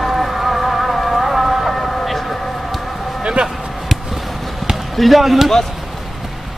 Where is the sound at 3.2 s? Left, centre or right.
Right.